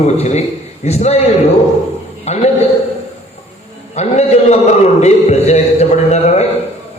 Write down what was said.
వచ్చిరి. ఇశ్రాయేలు అన్య జనులందరి నుండి ప్రత్యేకించబడినారై.